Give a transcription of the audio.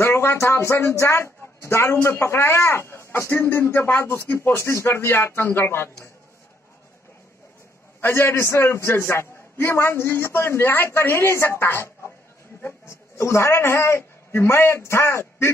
दरोगा था अफसर इंचार्ज, दारू में पकड़ाया और 3 दिन के बाद उसकी पोस्टिंग कर दिया कंकड़बाग में as additional in charge. ये तो न्याय कर ही नहीं सकता है। उदाहरण है कि मैं एक था।